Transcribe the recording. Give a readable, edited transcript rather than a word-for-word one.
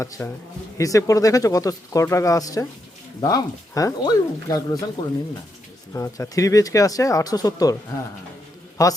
আচ্ছা, হিসেব করে দেখেছো কত কত টাকা আসছে? দাম? হ্যাঁ। ওই ক্যালকুলেশন করে নিন না। আচ্ছা, 3 BHK আসছে 870। হ্যাঁ। ফার্স্ট।